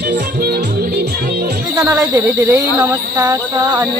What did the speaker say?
सबैजनालाई धेरै धेरै नमस्कार छ। अनि।